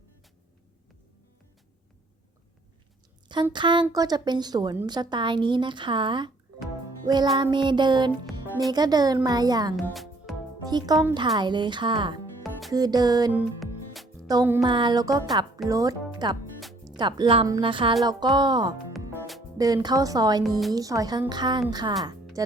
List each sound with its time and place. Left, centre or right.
3.2 s a woman's voice: centre
7.3 s a woman's voice: centre
9.7 s music: centre
10.6 s a woman's voice: centre
12.4 s music: centre
12.7 s a woman's voice: centre
13.6 s music: centre
14.3 s a woman's voice: centre